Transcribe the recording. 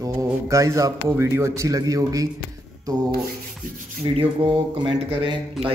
तो गाइज़ आपको वीडियो अच्छी लगी होगी तो वीडियो को कमेंट करें, लाइक।